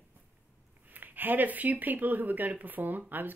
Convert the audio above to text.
Had a few people who were going to perform. I was